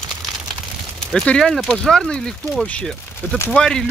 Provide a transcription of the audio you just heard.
Это реально пожарные или кто вообще? Это твари.